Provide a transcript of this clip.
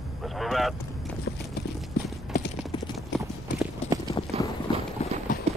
Let's move out.